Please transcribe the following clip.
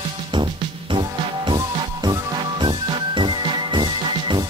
(no speech)